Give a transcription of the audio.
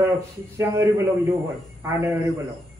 Siang eri belo idu hoi, ane eri belo.